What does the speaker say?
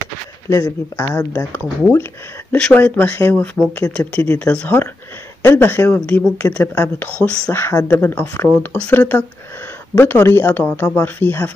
لازم يبقى عندك قبول لشوية مخاوف ممكن تبتدي تظهر. المخاوف دي ممكن تبقى بتخص حد من أفراد أسرتك بطريقة تعتبر فيها.